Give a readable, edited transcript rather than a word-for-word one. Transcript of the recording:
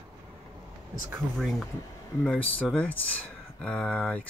It's covering most of it. You can